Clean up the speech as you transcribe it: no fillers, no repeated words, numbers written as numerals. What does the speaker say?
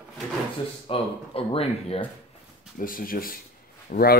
It consists of a ring here. This is just routed.